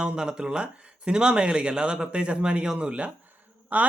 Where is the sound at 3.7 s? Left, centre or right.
Right.